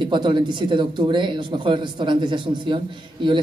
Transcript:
24 al 27 de octubre en los mejores restaurantes de Asunción y yo les